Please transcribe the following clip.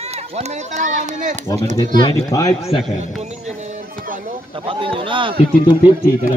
1 minute na lang, 1 minute. 1 minute and 25 seconds. Tapatin nyo na. 52-50.